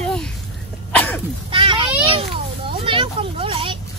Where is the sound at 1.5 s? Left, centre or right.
Centre.